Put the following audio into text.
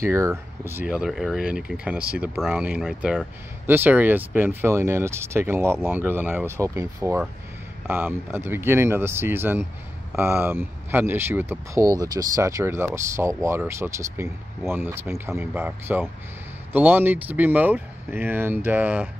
Here was the other area, and you can kind of see the browning right there. This area has been filling in. It's just taken a lot longer than I was hoping for. At the beginning of the season, had an issue with the pool that just saturated that with salt water, so it's just been one that's been coming back. So the lawn needs to be mowed, and